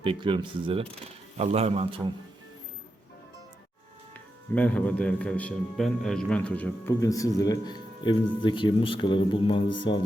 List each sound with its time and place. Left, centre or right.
0.0 s speech: right
4.1 s speech: centre